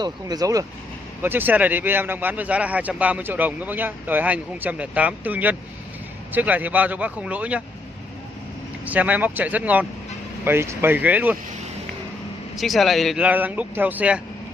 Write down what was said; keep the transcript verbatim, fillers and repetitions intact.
Rồi, không thể giấu được. Và chiếc xe này thì bên em đang bán với giá là hai trăm ba mươi triệu đồng các bác nhá. Đời hai nghìn không trăm lẻ tám, tư nhân. Chiếc này thì bao cho bác không lỗi nhá. Xe máy móc chạy rất ngon, bảy, bảy ghế luôn. Chiếc xe này là đang đúc theo xe.